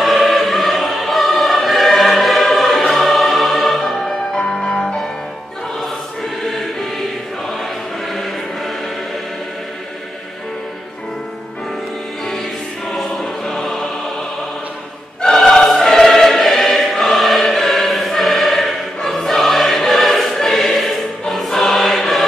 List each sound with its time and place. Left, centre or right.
0.0 s choir: centre
6.4 s choir: centre
12.9 s choir: centre
15.2 s choir: centre